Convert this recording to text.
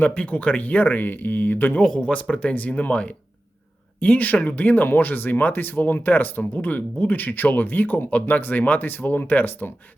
На піку кар'єри, і до нього у вас претензій немає. Інша людина може займатися волонтерством, будучи чоловіком, однак займатися волонтерством.